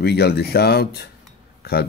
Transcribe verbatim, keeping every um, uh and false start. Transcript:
Wiggle this out, cut.